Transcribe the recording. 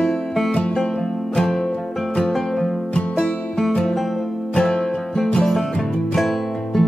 (no speech)